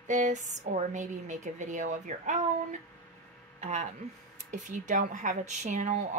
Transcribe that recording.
this, or maybe make a video of your own. If you don't have a channel